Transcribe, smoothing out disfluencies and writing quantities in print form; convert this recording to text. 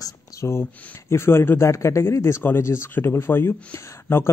So if you are into that category, this college is suitable for you. Now.